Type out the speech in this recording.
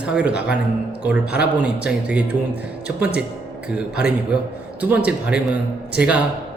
사회로 나가는 거를 바라보는 입장이 되게 좋은 첫 번째 그 바람이고요. 두 번째 바람은 제가